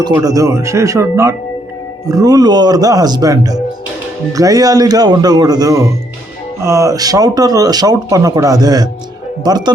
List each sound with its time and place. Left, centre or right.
0.0 s speech: centre